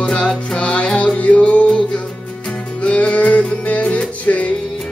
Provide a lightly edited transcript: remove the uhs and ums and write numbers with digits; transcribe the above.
I'd try out yoga, learn to meditate.